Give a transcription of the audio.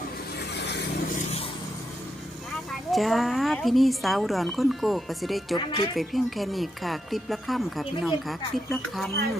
จ้าพี่นี่สาวอุดรคนโกก็สิได้จบคลิปไปเพียงแค่นี้ค่ะ คลิปละค่ำค่ะพี่น้องค่ะ คลิปละคำ